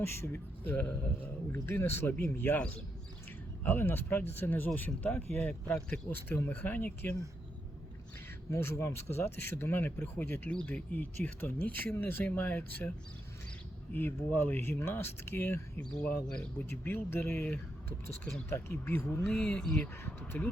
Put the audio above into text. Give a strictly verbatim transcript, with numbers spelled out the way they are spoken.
Що е, у людини слабі м'язи. Але насправді це не зовсім так. Я як практик остеомеханіки можу вам сказати, що до мене приходять люди і ті, хто нічим не займається, і бували гімнастки, і бували бодібілдери, тобто, скажімо так, і бігуни, і тобто люди.